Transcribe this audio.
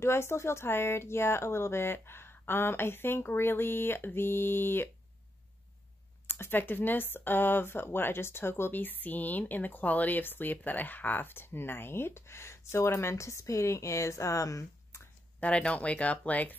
Do I still feel tired? Yeah, a little bit. I think really the effectiveness of what I just took will be seen in the quality of sleep that I have tonight. So what I'm anticipating is that I don't wake up like